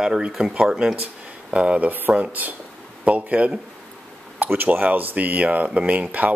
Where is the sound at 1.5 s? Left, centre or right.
Right.